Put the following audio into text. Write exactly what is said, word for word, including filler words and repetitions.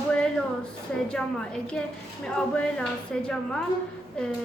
Abuelo se llama Ege. Mi abuela se llama.